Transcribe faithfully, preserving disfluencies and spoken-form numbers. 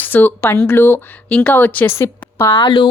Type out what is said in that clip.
పండ్లు, ఇంకా వచ్చేసి పాలు.